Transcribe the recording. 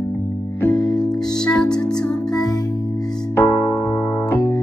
Shelter to a place.